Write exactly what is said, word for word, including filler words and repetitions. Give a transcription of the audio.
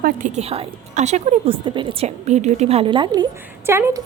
থেকে হয়। আশা করি বুঝতে পেরেছেন। ভিডিওটি ভালো লাগলে চ্যানেলটি।